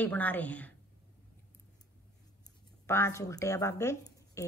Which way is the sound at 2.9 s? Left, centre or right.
Centre.